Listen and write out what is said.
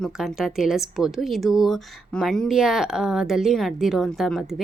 ಮುಖಾಂತರ ತಿಳಿಸ್ಬೋದು. ಇದು ಮಂಡ್ಯದಲ್ಲಿ ನಡೆದಿರೋವಂಥ ಮದುವೆ.